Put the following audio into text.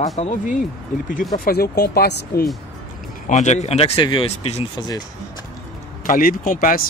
Tá novinho. Ele pediu pra fazer o Compass 1. Onde é que você viu esse pedindo fazer isso? Calibre Compass.